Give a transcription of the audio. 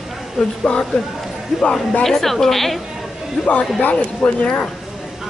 You barking bad. It's okay. You barking bad to put in your hair.